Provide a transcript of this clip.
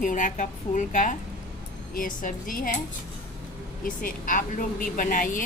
घेवड़ा का फूल का ये सब्जी है, इसे आप लोग भी बनाइए।